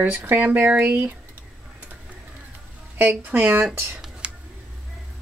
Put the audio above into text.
There's cranberry, eggplant,